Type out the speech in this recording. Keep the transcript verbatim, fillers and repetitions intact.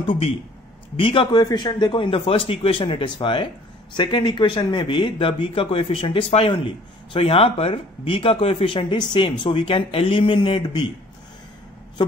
To b. B का coefficient देखो, in the first equation it is five, second equation में भी the b का coefficient is five only. So यहां पर b का coefficient is same, so we can eliminate b. So.